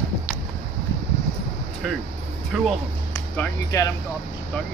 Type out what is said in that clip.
Two. Two of them. Don't you get them. Don't.